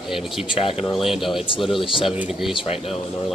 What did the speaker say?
And we keep track in Orlando. It's literally 70 degrees right now in Orlando.